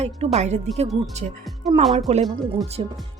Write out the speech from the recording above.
একটু বাইরের দিকে ঘুরছে, ওর মামার কোলে ঘুরছে।